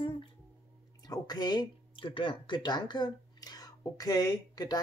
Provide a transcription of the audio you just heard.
Okay, Gedanke, okay, Gedanke.